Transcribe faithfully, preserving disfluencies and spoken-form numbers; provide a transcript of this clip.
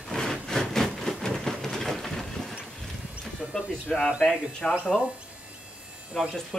So I've got this uh, bag of charcoal and I've just put